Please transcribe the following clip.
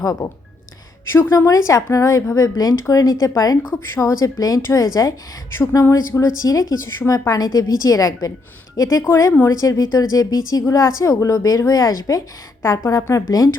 হব। শুকনো মরিচ আপনারাও এভাবে ব্লেন্ড করে নিতে পারেন, খুব সহজে ব্লেন্ড হয়ে যায়। শুকনো মরিচগুলো চিড়ে কিছু সময় পানিতে ভিজিয়ে রাখবেন, এতে করে মরিচের ভিতর যে বিচিগুলো আছে ওগুলো বের হয়ে আসবে। তারপর আপনার ব্লেন্ড